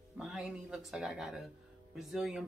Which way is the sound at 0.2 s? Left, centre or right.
Centre.